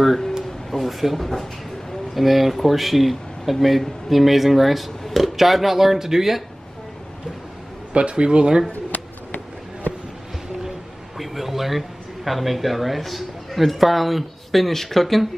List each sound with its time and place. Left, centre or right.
0.7 s speech: centre
7.9 s speech: right
11.1 s a sound: centre
12.3 s speech: centre